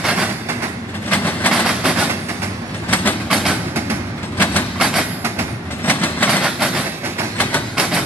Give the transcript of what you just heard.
(no speech)